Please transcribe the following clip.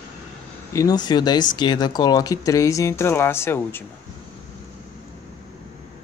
E no fio da esquerda coloque 3 e entrelace a última.